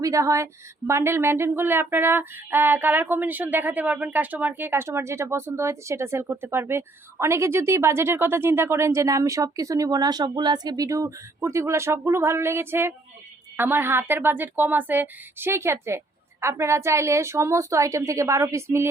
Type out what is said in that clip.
সুবিধা হয়। Bundle maintain করলে আপনারা কালার কম্বিনেশন দেখাতে পারবেন কাস্টমারকে, কাস্টমার যেটা পছন্দ হয় সেটা সেল করতে পারবে। অনেকে যদি বাজেটের কথা চিন্তা করেন যে না, আমি সব কিছু নিব না, সবগুলো আজকে ভিডিও কুর্তিগুলো সবগুলো ভালো লেগেছে, আমার হাতের বাজেট কম আছে, সেই ক্ষেত্রে আপনারা চাইলে সমস্ত আইটেম থেকে 12 পিস মিলিয়ে।